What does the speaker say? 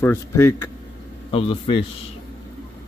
First pick of the fish.